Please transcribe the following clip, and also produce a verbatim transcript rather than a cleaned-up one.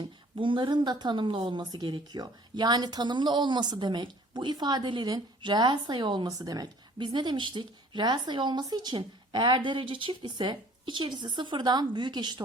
Bunların da tanımlı olması gerekiyor. Yani tanımlı olması demek bu ifadelerin reel sayı olması demek. Biz ne demiştik? Reel sayı olması için eğer derece çift ise içerisi sıfırdan büyük eşit.